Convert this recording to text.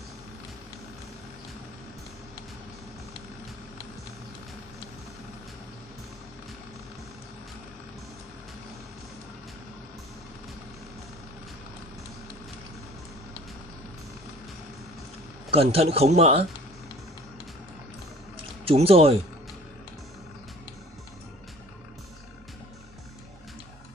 Cẩn thận khống mã. Trúng rồi.